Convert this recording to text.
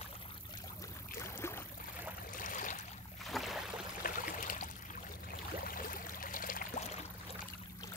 (no speech)